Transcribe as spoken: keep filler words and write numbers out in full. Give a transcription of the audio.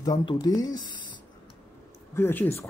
Done to this. Okay, actually it's quite.